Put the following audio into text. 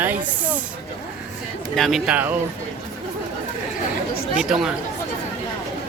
Guys, daming tao. Dito nga.